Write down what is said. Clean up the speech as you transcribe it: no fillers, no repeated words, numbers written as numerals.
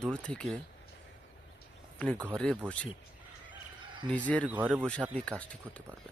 দূর থেকে আপনি ঘরে বসে, নিজের ঘরে বসে আপনি কাজটি করতে পারবেন।